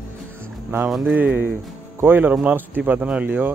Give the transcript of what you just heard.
நான் வந்து கோயிலை ரொம்ப நேரம் சுற்றி பார்த்தேனோ இல்லையோ,